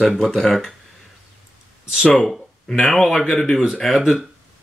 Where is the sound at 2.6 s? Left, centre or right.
Centre.